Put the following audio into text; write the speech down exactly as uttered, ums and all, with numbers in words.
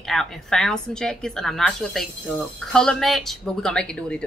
Out and found some jackets, and I'm not sure if they the color match, but we're gonna make it do what it do.